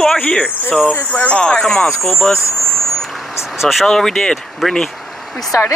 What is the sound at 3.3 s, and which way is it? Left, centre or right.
Speech, centre.